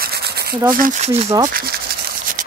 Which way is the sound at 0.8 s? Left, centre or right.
Right.